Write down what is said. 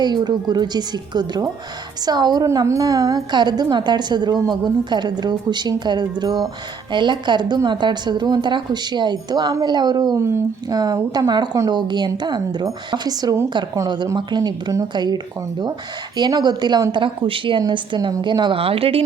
ಇವರು ಗುರೂಜಿ ಸಿಕ್ಕಿದ್ರು. ಸೊ ಅವರು ನಮ್ಮನ್ನ ಕರೆದು ಮಾತಾಡ್ಸಿದ್ರು, ಮಗುನೂ ಕರೆದ್ರು, ಖುಷಿನ ಕರೆದ್ರು, ಎಲ್ಲ ಕರೆದು ಮಾತಾಡ್ಸಿದ್ರು. ಒಂಥರ ಖುಷಿ ಆಯಿತು. ಆಮೇಲೆ ಅವರು ಊಟ ಮಾಡ್ಕೊಂಡು ಹೋಗಿ ಅಂತ ಅಂದರು. ಆಫೀಸ್ ರೂಮ್ ಕರ್ಕೊಂಡೋದ್ರು ಮಕ್ಳನ್ನಿಬ್ರೂ ಕೈ ಹಿಡ್ಕೊಂಡು. ಏನೋ ಗೊತ್ತಿಲ್ಲ, ಒಂಥರ ಖುಷಿ ಅನ್ನಿಸ್ತು ನಮಗೆ. ನಾವು ಆಲ್ರೆಡಿ.